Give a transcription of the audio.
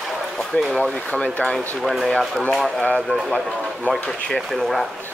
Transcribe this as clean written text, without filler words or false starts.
I think it might be coming down to when they had the microchip and all that.